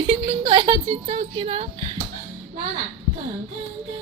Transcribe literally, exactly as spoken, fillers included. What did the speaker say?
있는 거야. 진짜 웃기다. 나나 킁킁.